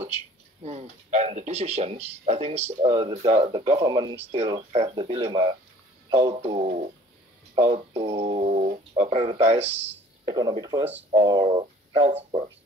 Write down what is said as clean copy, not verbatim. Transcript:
And the decisions, I think the government still have the dilemma how to prioritize economic first or health first.